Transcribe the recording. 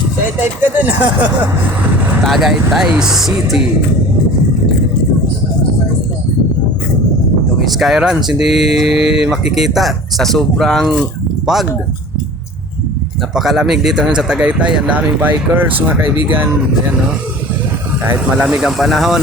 Shy type ka dun. Tagaytay City. Yung Skyruns hindi makikita sa sobrang fog. Napakalamig dito ngayon sa Tagaytay. Ang daming bikers, mga kaibigan. Ayan, no? Kahit malamig ang panahon.